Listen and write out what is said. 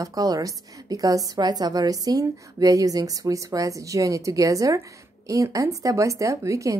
Of colors, because threads are very thin, we are using three threads joined together, and step by step we can